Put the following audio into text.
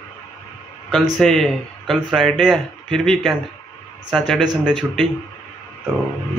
कल फ्राइडे है, फिर weekend, Saturday Sunday छुट्टी। तो।